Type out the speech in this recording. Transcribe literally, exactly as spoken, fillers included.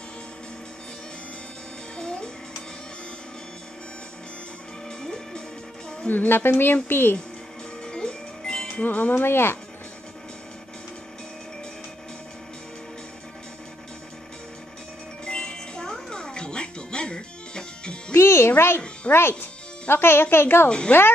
Hmm, hanapin mo yung P. Oo, mamaya. Star. Collect the letter that can complete P, right, right. Okay, okay, go. Where?